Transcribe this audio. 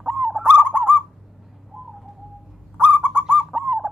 (no speech)